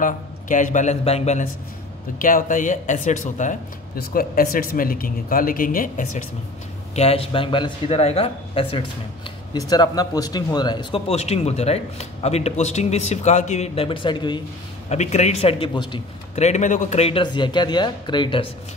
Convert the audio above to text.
Cash balance, bank balance, तो क्या होता है, ये एसेट्स होता है, तो इसको एसेट्स में लिखेंगे। कहाँ लिखेंगे? एसेट्स में। Cash bank balance किधर आएगा? एसेट्स में। इस तरह अपना पोस्टिंग हो रहा है, इसको पोस्टिंग बोलते हैं, राइट। अभी पोस्टिंग भी सिर्फ कहाँ की हुई? डेबिट साइड की हुई। अभी क्रेडिट साइड की पोस्टिंग, क्रेडिट में देखो क्रेडिटर्स दिया, क्या दिया? क्रेडिटर्स।